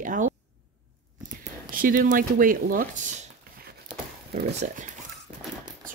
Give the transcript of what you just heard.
Out. She didn't like the way it looked. Where is it? It's